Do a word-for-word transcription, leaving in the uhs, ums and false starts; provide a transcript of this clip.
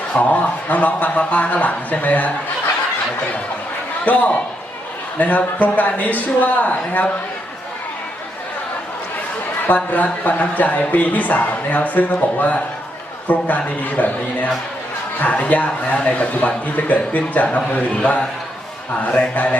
อ๋อ น้องๆฟังป้าๆข้างหลังใช่ไหมฮะ ไม่เป็นไรครับก็ นะครับโครงการนี้ชื่อว่านะครับ ปันรักปันน้ำใจปีที่สามนะครับ ซึ่งต้องบอกว่า โครงการดีๆแบบนี้นะครับ หาได้ยากนะฮะในปัจจุบันที่จะเกิดขึ้นจากน้ำมือหรือว่า อ่าแรงกายแรง